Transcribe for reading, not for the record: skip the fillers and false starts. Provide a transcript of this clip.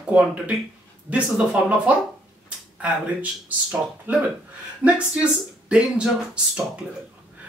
Quantity. This is the formula for average stock level. Next is danger stock level.